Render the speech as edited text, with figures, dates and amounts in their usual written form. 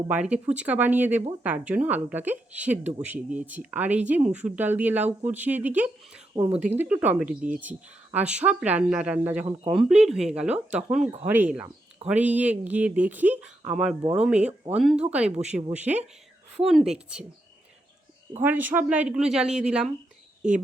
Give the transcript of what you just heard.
বাড়িতে ফুচকা বানিয়ে দেবো, তার জন্য আলুটাকে সেদ্ধ বসিয়ে দিয়েছি। আর এই যে মুসুর ডাল দিয়ে লাউ করছি এদিকে, ওর মধ্যে কিন্তু একটু টমেটো দিয়েছি। আর সব রান্না টান্না যখন কমপ্লিট হয়ে গেল তখন ঘরে এলাম। ঘরে গিয়ে দেখি আমার বড় মেয়ে অন্ধকারে বসে বসে ফোন দেখছে। ঘরের সব লাইটগুলো জ্বালিয়ে দিলাম।